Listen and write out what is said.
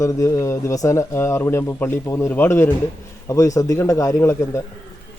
ദിവസേന 6 മണിയാകുമ്പോൾ പള്ളിയിൽ പോകുന്ന ഒരുപാട് പേരുണ്ട്. അപ്പോൾ ഈ ശ്രദ്ധിക്കേണ്ട കാര്യങ്ങളൊക്കെ എന്താ?